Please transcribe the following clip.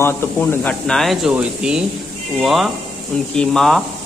महत्वपूर्ण घटनाएं जो हुई थी वह उनकी माँ।